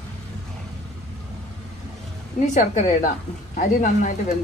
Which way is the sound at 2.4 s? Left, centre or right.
Left.